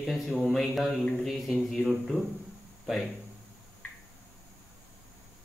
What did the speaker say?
Frequency omega increase in 0 to pi.